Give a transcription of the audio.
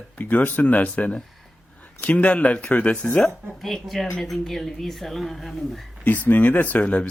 Bir görsünler seni. Kim derler köyde size? Bekçi Ahmet'in gelini Visal'ın hanımı. İsmini de söyle bize.